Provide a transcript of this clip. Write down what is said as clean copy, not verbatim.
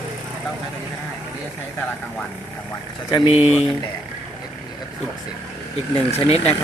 ไม่ต้องใช้ตัวนี้ก็ได้ตัวนี้จะใช้แต่ละกลางวันกลางวันก็ใช้ จะมี ตัวกันแดด SPF 60 อีกหนึ่งชนิดนะครับ